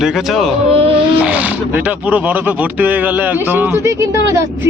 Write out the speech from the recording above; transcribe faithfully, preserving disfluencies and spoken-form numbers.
দেখেছো, এটা পুরো বরফে ভর্তি হয়ে গেলে একদম। বেশি উঁচু দিয়ে কিন্তু আমরা যাচ্ছি।